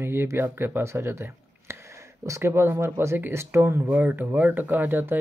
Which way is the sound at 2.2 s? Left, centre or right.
Right.